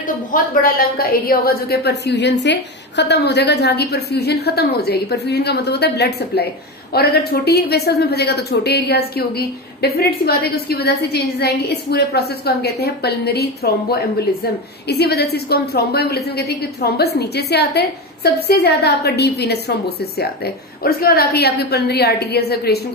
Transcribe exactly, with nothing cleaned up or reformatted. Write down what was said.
तो बहुत बड़ा लंग का एरिया होगा जो कि परफ्यूजन से खत्म हो जाएगा, जहां की परफ्यूजन खत्म हो जाएगी। परफ्यूजन का मतलब होता है ब्लड सप्लाई। और अगर छोटी वेसल्स में फंसेगा तो छोटे एरियाज की होगी। डेफिनेट सी बात है कि उसकी वजह से चेंजेस आएंगे। इस पूरे प्रोसेस को हम कहते हैं pulmonary thrombo embolism. इसी वजह से इसको हम थ्रोम्बो एम्बोलिज्म कहते हैं कि थ्रोम्बस नीचे से आता है, सबसे ज्यादा आपका deep venous thrombosis से आता है, और उसके बाद आके आपकी pulmonary arterial circulation.